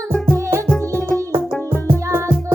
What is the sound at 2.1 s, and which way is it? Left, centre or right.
Music, right.